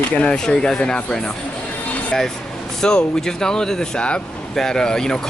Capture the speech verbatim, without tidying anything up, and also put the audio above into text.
Gonna show you guys an app right now. Guys, so we just downloaded this app that, uh, you know,